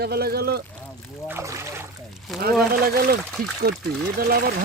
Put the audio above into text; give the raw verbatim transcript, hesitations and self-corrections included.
বেলা গেল, বেলা গেল ঠিক করতে, এ বেলা আবার।